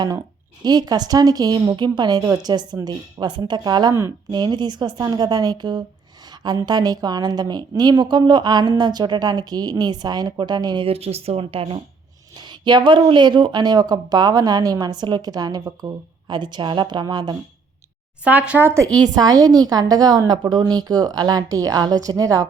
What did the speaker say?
ఈ కష్టానికి ముగింపు అనేది వచ్చేస్తుంది. వసంతకాలం నేను తీసుకొస్తాను కదా నీకు. అంతా నీకు ఆనందమే. నీ ముఖంలో ఆనందం చూడటానికి నీ సాయిని కూడా నేను ఎదురు చూస్తూ ఉంటాను. ఎవరూ లేరు అనే ఒక భావన నీ మనసులోకి రానివ్వకు. అది చాలా ప్రమాదం. సాక్షాత్ ఈ సాయే నీకు అండగా ఉన్నప్పుడు నీకు అలాంటి ఆలోచనే.